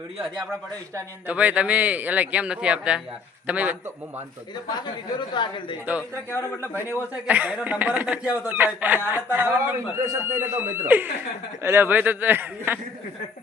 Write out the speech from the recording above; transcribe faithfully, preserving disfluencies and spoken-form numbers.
Video હજી આપણા પડ્યો ઇન્સ્ટાની અંદર. તો ભાઈ તમે એટલે કેમ નથી આપતા તમે? માનતો હું માનતો જ. તો મિત્ર કહેવાનો મતલબ ભાઈને એવો છે કે ભાઈનો નંબર જ નથી આવતો ચાહે પણ આને તારા આવે નંબર. ઇન્ટરેસ્ટ જ નહીં લેતો મિત્ર. એટલે ભાઈ તો.